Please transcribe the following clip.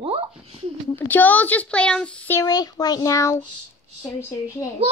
What? Joel's just played on Siri right now. Siri, Siri, Siri.